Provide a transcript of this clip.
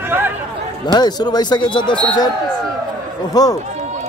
ल है, सुरु भइसकेको छ दोस्रो सेट। ओहो।